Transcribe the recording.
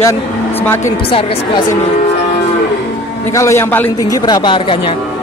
Semakin besar ke sebelah sini. Ini kalau yang paling tinggi berapa harganya?